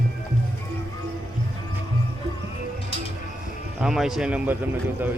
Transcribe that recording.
આમાંય છે નંબર, તમને જોતા હોય.